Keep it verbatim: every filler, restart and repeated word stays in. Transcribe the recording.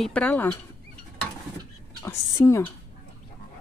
Ir pra lá. Assim, ó.